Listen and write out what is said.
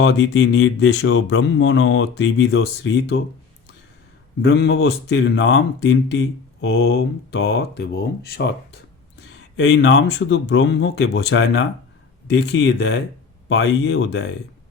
তদিতি নির্দেশ ব্রহ্মণ ত্রিবিধ শ্রিত। ব্রহ্মবস্তির নাম তিনটি, ওম, তৎ এবং সৎ। এই নাম শুধু ব্রহ্মকে বোঝায় না, দেখিয়ে দেয়, পাইয়েও দেয়।